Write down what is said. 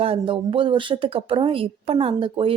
அந்த 9 வருஷத்துக்கு அப்புறம் இப்போ நான் அந்த கோயில்.